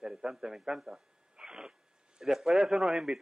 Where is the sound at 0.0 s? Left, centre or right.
Centre.